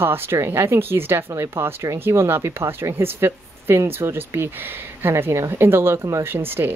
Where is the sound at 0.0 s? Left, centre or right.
Right.